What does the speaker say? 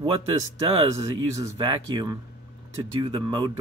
What this does is it uses vacuum to do the